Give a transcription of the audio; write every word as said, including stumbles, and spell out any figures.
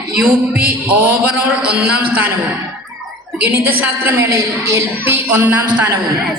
U P overall ഒന്നാം സ്ഥാനവും ഗണിതശാസ്ത്രമേളയിൽ L P ഒന്നാം സ്ഥാനവും.